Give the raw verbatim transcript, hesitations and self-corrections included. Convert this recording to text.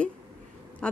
अब।